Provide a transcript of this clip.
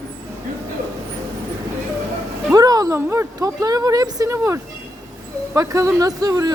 Vur oğlum vur. Topları vur, hepsini vur. Bakalım nasıl vuruyor.